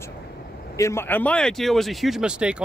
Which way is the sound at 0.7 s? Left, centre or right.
Centre.